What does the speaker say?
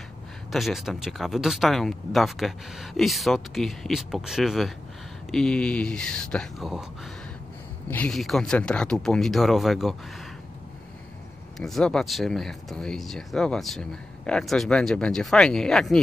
Też jestem ciekawy. Dostają dawkę i z sotki, i z pokrzywy, i z tego, i koncentratu pomidorowego. Zobaczymy, jak to wyjdzie. Zobaczymy. Jak coś będzie, będzie fajnie. Jak nic.